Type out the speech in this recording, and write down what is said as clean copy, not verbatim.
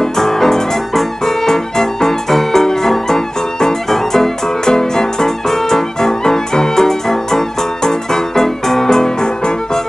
(no speech)